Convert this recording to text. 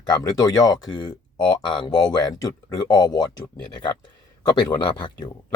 กรรมหรือตัวย่อคือออ่างวอแหวนจุดหรืออวจุดเนี่ยนะครับก็เป็นหัวหน้าพรรคอยู่